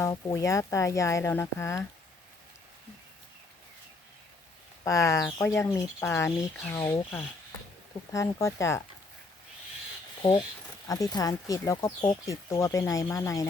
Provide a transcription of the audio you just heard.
เราปู่ย่าตายายแล้วนะคะ ป่าก็ยังมีป่ามีเขาค่ะ ทุกท่านก็จะ พกอธิษฐานจิตแล้วก็พกติดตัวไปไหนมาไหน